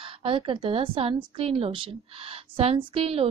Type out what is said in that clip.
அதுக்கடுத்ததாக sunscreen lotion. Sunscreen.